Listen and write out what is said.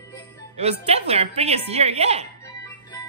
It was definitely our biggest year yet.